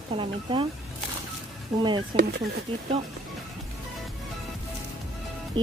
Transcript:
Hasta la mitad, humedecemos un poquito. Y